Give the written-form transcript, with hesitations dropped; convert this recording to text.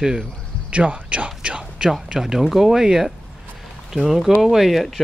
Jaw, jaw, jaw, jaw, jaw. Don't go away yet. Don't go away yet,